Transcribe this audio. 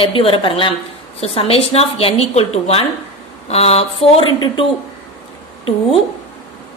எப்படி வர பாருங்களேன். So summation of n equal to 1, 4 into 2 2.